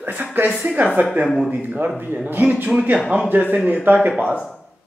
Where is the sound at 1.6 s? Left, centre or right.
Right.